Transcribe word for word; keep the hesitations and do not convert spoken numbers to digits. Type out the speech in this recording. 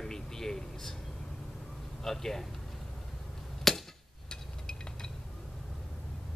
Meet the eighties. Again.